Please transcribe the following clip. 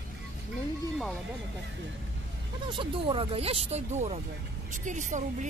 Но людей мало, да, на катке? Потому что дорого, я считаю, дорого. 400 рублей.